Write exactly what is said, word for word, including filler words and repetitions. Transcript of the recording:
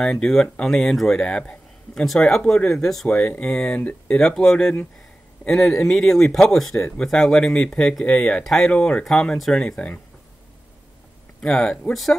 Do it on the Android app. And so I uploaded it this way, and it uploaded, and it immediately published it without letting me pick a, a title or comments or anything. Uh, which sucks.